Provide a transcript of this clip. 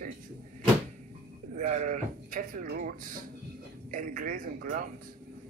There are cattle routes and grazing grounds.